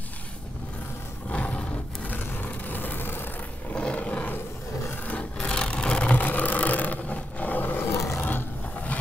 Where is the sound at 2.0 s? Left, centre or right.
Left.